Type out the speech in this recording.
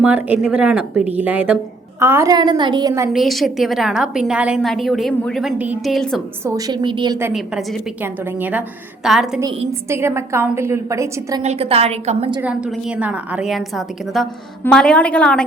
കുമാർ എന്നിവരാണ് പിടിയിലായത്. ആരാണ് നടി എന്ന് അന്വേഷിച്ചെത്തിയവരാണ് പിന്നാലെ നടിയുടെ മുഴുവൻ ഡീറ്റെയിൽസും സോഷ്യൽ മീഡിയയിൽ തന്നെ പ്രചരിപ്പിക്കാൻ തുടങ്ങിയത്. താരത്തിന്റെ ഇൻസ്റ്റഗ്രാം അക്കൗണ്ടിൽ ഉൾപ്പെടെ ചിത്രങ്ങൾക്ക് താഴെ കമന്റ് ഇടാൻ തുടങ്ങിയെന്നാണ് അറിയാൻ സാധിക്കുന്നത്. മലയാളികളാണെങ്കിൽ.